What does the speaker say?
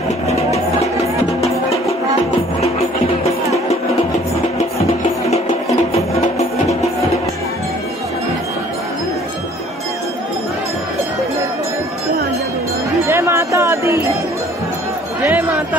जय माता दी, जय माता।